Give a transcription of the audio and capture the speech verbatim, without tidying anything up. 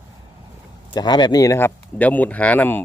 จะหาแบบนี้นะครับ เดี๋ยวหมุดหาน้ำ